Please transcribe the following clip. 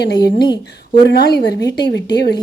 என எண்ணி ஒரு நாள் இவர் வீட்டை விட்டே.